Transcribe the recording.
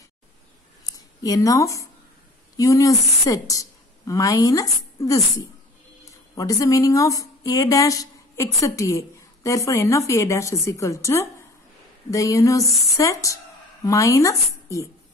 N of universe set minus this A. What is the meaning of A dash except A? Therefore, N of A dash is equal to the universe set minus A.